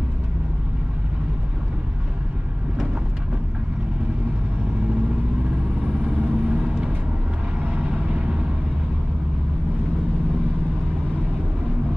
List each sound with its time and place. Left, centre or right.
6.0 s vehicle: right